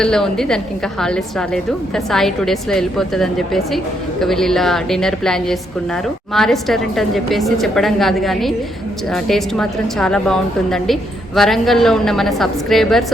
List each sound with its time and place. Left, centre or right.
0.0 s a woman's voice: centre